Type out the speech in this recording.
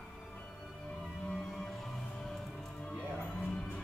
Yeah.